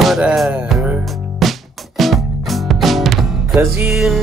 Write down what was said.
What I heard. 'Cause you